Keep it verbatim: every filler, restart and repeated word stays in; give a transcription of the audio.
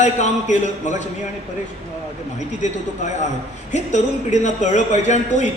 काय काम केलं, मगाशी मी आणि परेश अं, ते माहिती देत होतो काय आहे, हे तरुण पिढींना कळलं पाहिजे आणि तो.